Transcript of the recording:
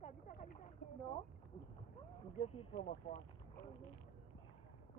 No. You just see it from afar.